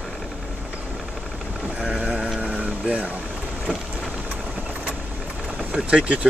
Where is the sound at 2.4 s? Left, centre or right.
Right.